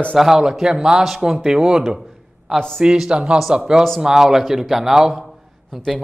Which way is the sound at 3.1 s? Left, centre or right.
Right.